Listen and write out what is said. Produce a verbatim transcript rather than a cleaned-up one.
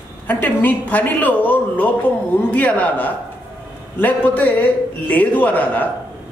అంటే మీ పనిలో లోపం ఉంది అనాలా, లేకపోతే లేదు అనాలా?